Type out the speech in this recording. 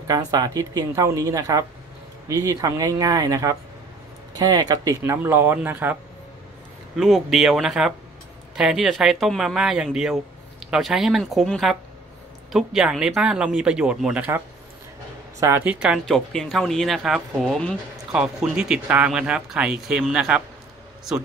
การสาธิตเพียงเท่านี้นะครับ วิธีทำง่ายๆนะครับ แค่กระติกน้ำร้อนนะครับ ลูกเดียวนะครับ แทนที่จะใช้ต้มมาม่าอย่างเดียว เราใช้ให้มันคุ้มครับ ทุกอย่างในบ้านเรามีประโยชน์หมดนะครับ สาธิตการจบเพียงเท่านี้นะครับ ผมขอบคุณที่ติดตามกันครับ ไข่เค็มนะครับ สุด